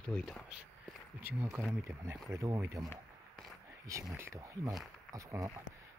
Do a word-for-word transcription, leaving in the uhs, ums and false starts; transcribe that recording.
といいと思います。内側から見てもね、これどう見ても石垣と、今、あそこの。